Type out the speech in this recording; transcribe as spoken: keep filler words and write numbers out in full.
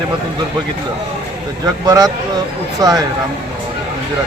माध्यमातून जर बघितलं तर जगभरात अ, उत्साह आहे राम मंदिराचा.